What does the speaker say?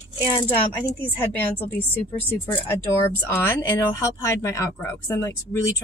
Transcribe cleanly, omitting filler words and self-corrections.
And I think these headbands will be super, super adorbs on, and it'll help hide my outgrow because I'm like really trying.